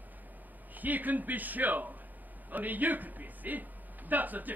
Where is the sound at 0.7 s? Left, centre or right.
Right.